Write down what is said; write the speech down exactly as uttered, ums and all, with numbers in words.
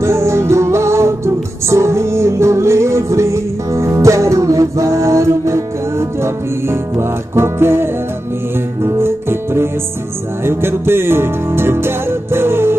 Cantando alto, sorrindo livre, quero levar o meu canto amigo a qualquer amigo que precisar. Eu quero ter, eu quero ter.